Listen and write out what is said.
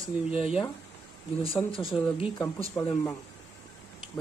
Sriwijaya, jurusan Sosiologi Kampus Palembang.